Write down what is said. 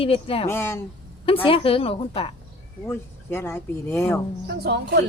ชีวิตแล้ว แม่น เพิ่นเสียเหิงเหรอคุณป้า อุ้ยเสียหลายปีแล้ว ทั้งสองคน